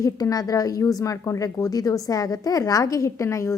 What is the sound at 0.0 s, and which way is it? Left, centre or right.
A woman's voice, left.